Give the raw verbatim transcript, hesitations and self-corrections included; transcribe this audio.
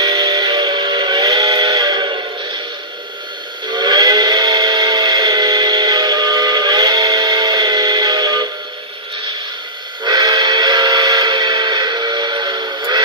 (no speech)